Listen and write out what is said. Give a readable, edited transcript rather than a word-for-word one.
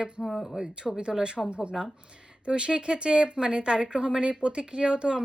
ছবি তোলা সম্ভব না। তো সেই ক্ষেত্রে মানে তারেক রহমানের প্রতিক্রিয়াও তো।